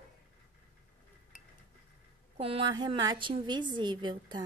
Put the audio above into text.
Com um arremate invisível, tá?